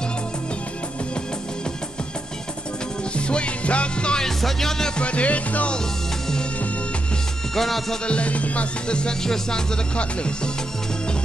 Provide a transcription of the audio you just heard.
Sweet and nice, and you never did know. Going out to the ladies, massive, the sensuous sounds of the Cutlass.